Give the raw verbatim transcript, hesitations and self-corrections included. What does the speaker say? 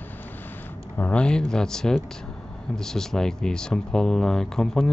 All right, that's it. And this is like the simple uh, component.